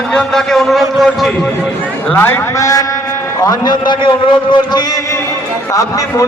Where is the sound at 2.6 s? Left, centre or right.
Left.